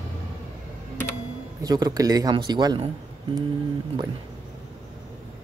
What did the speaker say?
Yo creo que le dejamos igual, ¿no? Bueno.